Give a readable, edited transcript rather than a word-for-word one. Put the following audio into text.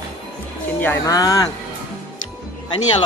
ชิ้นใหญ่มาก ไอ้นี่อร่อย